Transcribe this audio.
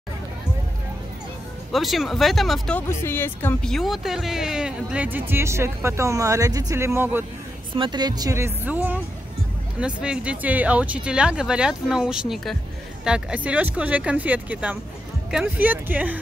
В общем, в этом автобусе есть компьютеры для детишек. Потом родители могут смотреть через Zoom на своих детей, а учителя говорят в наушниках. Так, а Сережка уже конфетки там. Конфетки!